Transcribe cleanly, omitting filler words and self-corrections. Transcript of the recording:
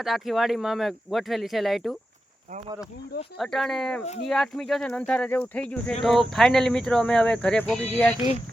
આખી વાડીમાં અમે ગોઠવેલી છે લાઇટું. અટાણે દી આથમી જશે ને અંધારા જેવું થઈ ગયું છે. તો ફાઇનલી મિત્રો, અમે હવે ઘરે પહોંચી ગયા છીએ.